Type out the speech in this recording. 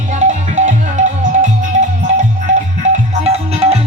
জপা করো, কৃষ্ণ।